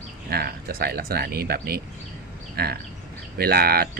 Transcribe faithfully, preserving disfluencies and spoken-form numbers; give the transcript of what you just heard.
อ่าจะใส่ลักษณะนี้แบบนี้ อ่า เวลา